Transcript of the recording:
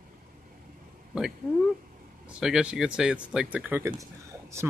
Like, whoop. So I guess you could say it's like the crooked smile.